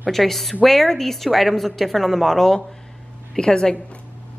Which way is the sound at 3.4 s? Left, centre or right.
Centre.